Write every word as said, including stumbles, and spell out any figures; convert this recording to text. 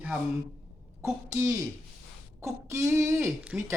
ทำคุกกี้ คุกกี้มีใจ